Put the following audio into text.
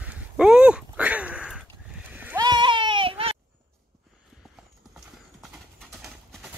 Ooh!